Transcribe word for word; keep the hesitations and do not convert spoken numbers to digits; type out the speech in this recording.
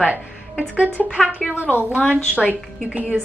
But it's good to pack your little lunch. Like you could use